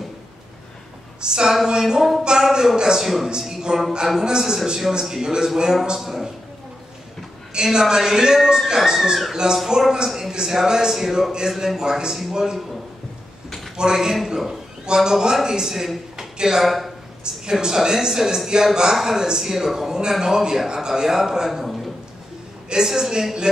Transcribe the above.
Salvo en un par de ocasiones y con algunas excepciones que yo les voy a mostrar, en la mayoría de los casos, las formas en que se habla del cielo es lenguaje simbólico. Por ejemplo, cuando Juan dice que la Jerusalén celestial baja del cielo como una novia ataviada para el novio, ese es